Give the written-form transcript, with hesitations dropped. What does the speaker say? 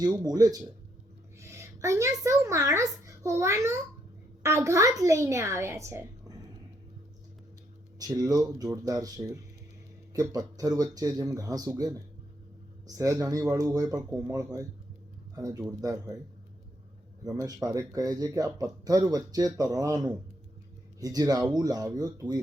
જેવું બોલે છે. અહીંયા સૌ માણસ હોવાનો આઘાત લઈને આવ્યા છે. છેલ્લો જોરદાર શેર કે પથ્થર વચ્ચે જેમ ઘાસ ઉગે ને, સહેજ અણીવાળું હોય પણ કોમળ હોય અને જોરદાર હોય. રમેશ પારેખ કહે છે કે આ પથ્થર વચ્ચે તરણાનું હિજરાવું લાવ્યો તુંય.